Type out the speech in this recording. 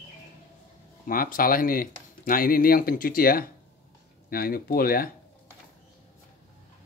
Maaf, salah ini. Nah, ini yang pencuci ya. Nah, ini full ya.